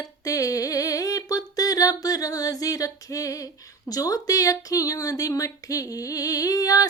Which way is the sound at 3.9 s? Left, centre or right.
Left.